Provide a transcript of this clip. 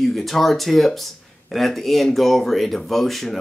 Guitar tips, and at the end go over a devotion.